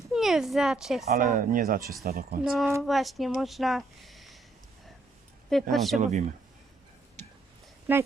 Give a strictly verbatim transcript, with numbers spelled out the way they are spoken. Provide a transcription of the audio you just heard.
Nie za czysta. Ale nie za czysta do końca. No właśnie, można by potrzebować. No, zrobimy.